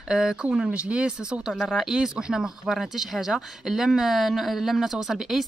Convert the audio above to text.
كونوا المجلس، صوتوا على الرئيس، وحنا ما خبرنا حتى شي حاجة، لم نتواصل باي.